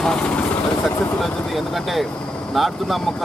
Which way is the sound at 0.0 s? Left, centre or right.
Centre.